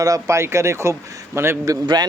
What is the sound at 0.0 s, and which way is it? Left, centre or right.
Speech, right.